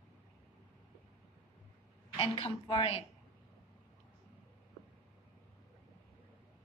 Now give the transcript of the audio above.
And comfort it.